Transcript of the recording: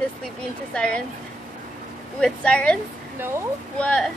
Sleeping to sirens. With sirens? No. What?